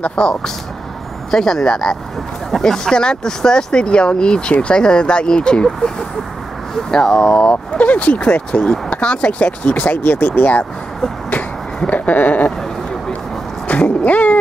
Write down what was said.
Fox. Say something about that. It's Samantha's first video on YouTube. Say something about YouTube. Oh, isn't she pretty? I can't say sexy because you'll beat me up. Yeah.